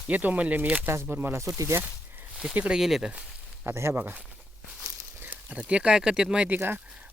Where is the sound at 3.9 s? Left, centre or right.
Right.